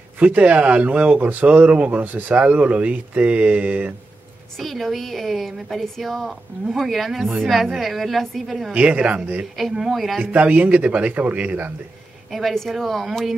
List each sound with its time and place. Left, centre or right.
0.2 s speech: right
2.4 s speech: right
4.6 s a woman's voice: centre
8.7 s speech: right
9.6 s a woman's voice: centre
10.3 s speech: right
12.3 s a woman's voice: centre